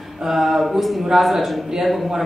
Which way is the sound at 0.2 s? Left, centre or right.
Centre.